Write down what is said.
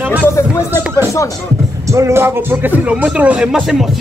Entonces muestra tu persona. No lo hago porque si lo muestro los demás se emocionan.